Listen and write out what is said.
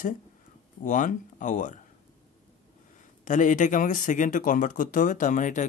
1 hour. তাহলে এটাকে আমাকে সেকেন্ডে কনভার্ট করতে হবে, তার মানে এটা।